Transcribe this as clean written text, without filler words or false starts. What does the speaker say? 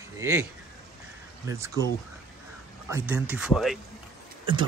Okay, let's go identify the